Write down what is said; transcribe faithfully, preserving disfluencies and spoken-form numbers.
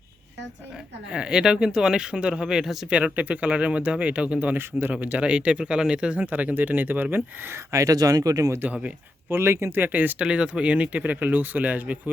হ্যাঁ, এটাও কিন্তু অনেক সুন্দর হবে। এটা হচ্ছে প্যারট টাইপের কালারের মধ্যে হবে, এটাও কিন্তু অনেক সুন্দর হবে। যারা এই টাইপের কালার নিতে চান তারা কিন্তু এটা নিতে পারবেন। আর এটা জয়েন্ট কোটের মধ্যে হবে, পরলেই কিন্তু একটা স্টাইলিশ অথবা ইউনিক টাইপের একটা লুক চলে আসবে। খুব।